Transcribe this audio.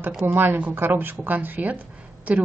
Такую маленькую коробочку конфет.